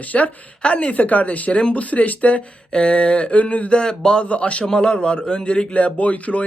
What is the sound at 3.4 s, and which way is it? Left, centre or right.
Speech, left.